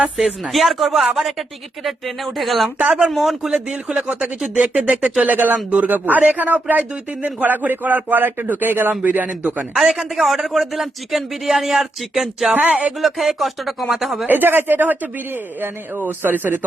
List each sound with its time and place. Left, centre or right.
0.2 s speech: centre
2.7 s speech: right
3.1 s speech: centre
3.5 s speech: centre
5.2 s a man's voice: right
9.0 s a man's voice: right
9.7 s speech: centre
14.3 s speech: right